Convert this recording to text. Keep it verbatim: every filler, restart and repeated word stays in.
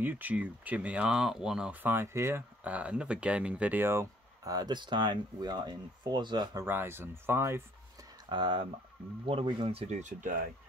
YouTube, Jimmy R one oh five here, uh, another gaming video. Uh, this time we are in Forza Horizon five. Um, what are we going to do today?